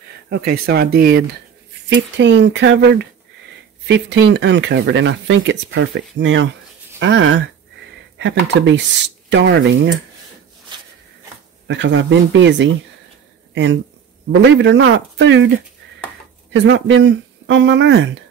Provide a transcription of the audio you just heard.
Okay, so I did 15 covered, 15 uncovered, and I think it's perfect. Now, I happen to be starving because I've been busy, and believe it or not, food has not been on my mind.